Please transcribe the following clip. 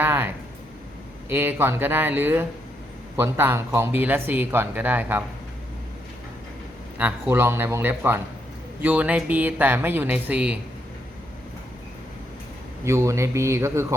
ได้ A ก่อนก็ได้หรือ ผลต่างของ B และ C ก่อนก็ได้ครับ อ่ะครูลองในวงเล็บก่อน อยู่ใน B แต่ไม่อยู่ใน C อยู่ใน B ก็คือของ